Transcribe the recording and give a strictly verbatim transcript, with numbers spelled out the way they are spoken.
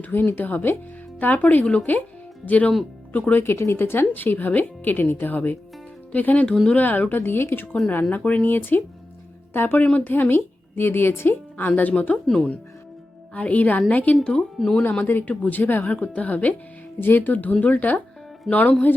ধুয়ে নিতে হবে। তারপর এগুলোকে যেরম টুকরোয় কেটে নিতে চান সেইভাবে কেটে নিতে হবে। তো এখানে ধুন্দুল আর আলুটা দিয়ে কিছুক্ষণ রান্না করে নিয়েছি। তারপর এর মধ্যে আমি দিয়ে দিয়েছি আন্দাজ মতো নুন। আর এই রান্নায় কিন্তু নুন আমাদের একটু বুঝে ব্যবহার করতে হবে, যেহেতু ধুন্দুলটা নরম হয়ে।